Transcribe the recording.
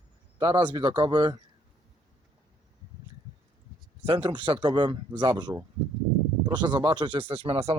Taras widokowy w centrum przesiadkowym w Zabrzu. Proszę zobaczyć, jesteśmy na samym